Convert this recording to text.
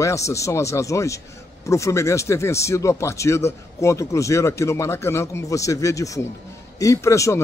Essas são as razões para o Fluminense ter vencido a partida contra o Cruzeiro aqui no Maracanã, como você vê de fundo. Impressionante.